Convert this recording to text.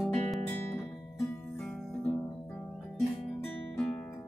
(no speech)